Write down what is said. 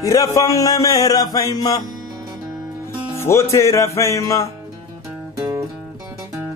Irafangame rafaima, fote rafaima.